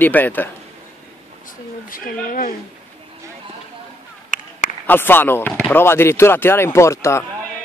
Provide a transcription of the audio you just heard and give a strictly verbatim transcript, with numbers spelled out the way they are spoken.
Ripete. Alfano prova addirittura a tirare in porta.